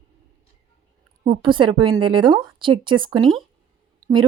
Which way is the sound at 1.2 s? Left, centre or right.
Right.